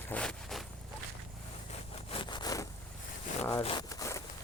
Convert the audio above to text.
আর।